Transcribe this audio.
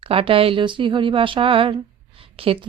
কাটাইল শ্রীহরিবাসার। ক্ষেত্র।